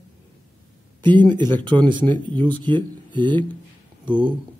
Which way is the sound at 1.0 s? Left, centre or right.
Centre.